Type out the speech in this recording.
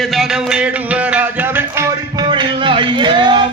வேடுவ ராஜாவே ஓடி போனில்ல ஐயா.